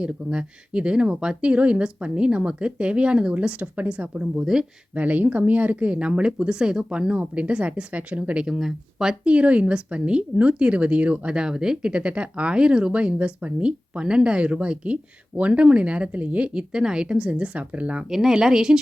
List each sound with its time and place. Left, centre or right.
0.0 s speech: centre
4.9 s a woman's voice: right; by 9.1 s centre
9.2 s a woman's voice: right
18.1 s speech: centre